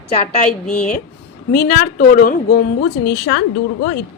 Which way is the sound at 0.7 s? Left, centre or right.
Centre.